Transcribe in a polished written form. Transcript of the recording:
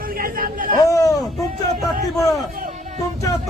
हो, तुमच्या ताकदीमुळं, तुमच्या.